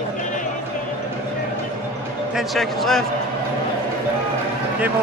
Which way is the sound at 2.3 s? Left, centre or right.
Centre.